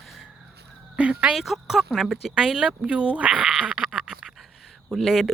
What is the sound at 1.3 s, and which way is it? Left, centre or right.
A woman's voice, centre.